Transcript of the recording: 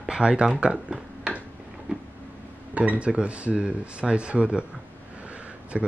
排挡杆，跟这个是赛车的这个。